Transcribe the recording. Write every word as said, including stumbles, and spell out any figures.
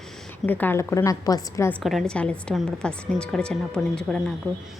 ఇంకా కాళ్ళకు కూడా నాకు పసుపు రాసుకోవడం అంటే చాలా ఇష్టం అనమాట. ఫస్ట్ నుంచి కూడా, చిన్నప్పటి నుంచి కూడా నాకు.